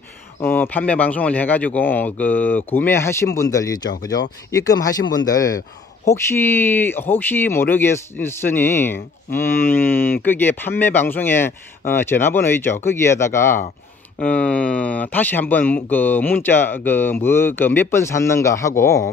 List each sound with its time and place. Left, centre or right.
0.4 s speech: centre